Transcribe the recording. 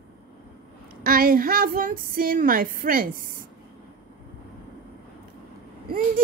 I haven't seen my friends. Ndị.